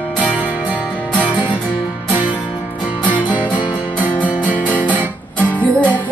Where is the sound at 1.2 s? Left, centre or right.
Centre.